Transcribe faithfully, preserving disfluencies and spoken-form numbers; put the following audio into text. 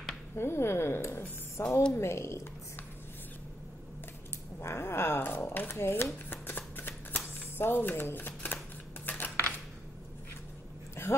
Hmm, soulmate. Wow, okay. Soulmate.